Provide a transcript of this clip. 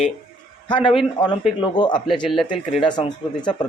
हा नवीन Olympic logo आपल्या जिल्ह्यातील क्रीडा संस्कृतीचा.